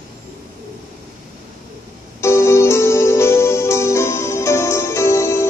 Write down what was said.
(no speech)